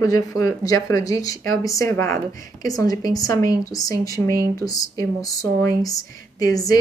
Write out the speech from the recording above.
De Afrodite é observado. Questão de pensamentos, sentimentos, emoções, desejos.